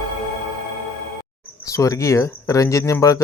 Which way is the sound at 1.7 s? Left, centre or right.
Left.